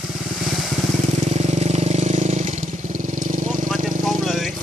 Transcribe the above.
โอ้ มาเต็มกองเลย